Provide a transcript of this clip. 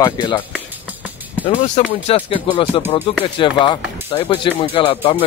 E lacul. În loc să muncească acolo, să producă ceva, să aibă ce mânca la toamnă.